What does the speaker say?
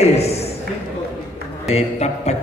De Tapa.